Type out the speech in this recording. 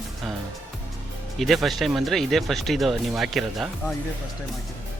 ಹಾಂ, ಇದೇ first time ಅಂದರೆ ಇದೇ ಫಸ್ಟ್ ಇದು ನೀವು ಹಾಕಿರೋದಾ? ಹಾಂ, ಇದೇ ಫಸ್ಟ್ ಟೈಮ್ ಹಾಕಿರೋದು.